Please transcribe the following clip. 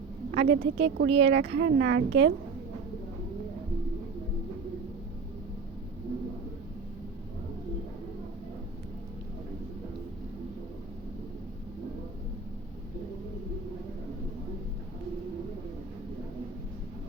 আগে থেকে কুড়িয়ে রাখা নারকেল।